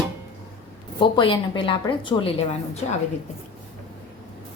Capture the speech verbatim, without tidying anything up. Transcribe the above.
પોપૈયાને પહેલાં આપણે છોલી લેવાનું છે આવી રીતે.